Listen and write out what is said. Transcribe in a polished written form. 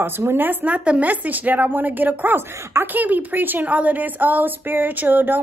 When that's not the message that I want to get across. I can't be preaching all of this, oh, spiritual, don't